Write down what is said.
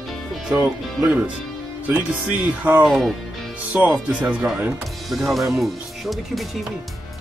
So look at this. So you can see how soft this has gotten. Look at how that moves. Show the QBTV.